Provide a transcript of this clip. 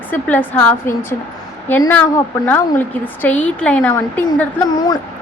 Plus half இன்ச்சுன்னு என்ன ஆகும் அப்படின்னா உங்களுக்கு இது ஸ்ட்ரெயிட் லைனாக வந்துட்டு இந்த இடத்துல 3.